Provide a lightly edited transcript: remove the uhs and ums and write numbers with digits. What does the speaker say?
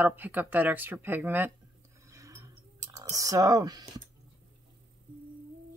That'll pick up that extra pigment. So.